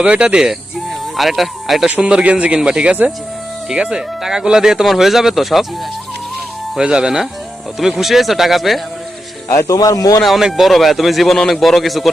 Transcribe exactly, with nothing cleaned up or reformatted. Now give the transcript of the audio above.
হবে ওইটা দিয়ে? আর একটা আর একটা সুন্দর গেঞ্জি কিনবা, ঠিক আছে? ঠিক আছে, টাকাগুলো দিয়ে তোমার হয়ে যাবে তো? সব হয়ে যাবে না? ও, তুমি খুশি হয়েছো টাকা পেয়ে? আর তোমার মন অনেক বড় ভাই, তুমি জীবনে অনেক বড় কিছু।